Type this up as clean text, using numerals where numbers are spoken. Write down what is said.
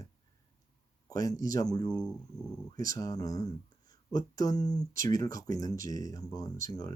과연 이자 물류 회사는 어떤 지위를 갖고 있는지 한번 생각을.